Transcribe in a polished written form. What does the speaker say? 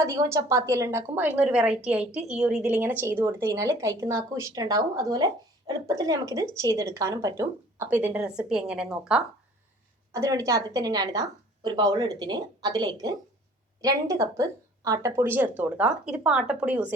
അധികവും ചപ്പാത്തിയെല്ലാം ഉണ്ടാക്കുമ്പോൾ അതിനൊരു വെറൈറ്റി ആയിട്ട് ഈ ഒരു ഇതിലിങ്ങനെ ചെയ്ത് കൊടുത്തു കഴിഞ്ഞാൽ കഴിക്കുന്ന ആൾക്കും ഇഷ്ടമുണ്ടാവും. അതുപോലെ എളുപ്പത്തിൽ നമുക്കിത് ചെയ്തെടുക്കാനും പറ്റും. അപ്പോൾ ഇതിന്റെ റെസിപ്പി എങ്ങനെ നോക്കാം. അതിനുവേണ്ടിയിട്ട് ആദ്യം തന്നെ ഞാനിതാ ഒരു ബൗൾ എടുത്തിന് അതിലേക്ക് 2 കപ്പ് ആട്ടപ്പൊടി ചേർത്ത് കൊടുക്കാം. ഇതിപ്പോൾ ആട്ടപ്പൊടി യൂസ്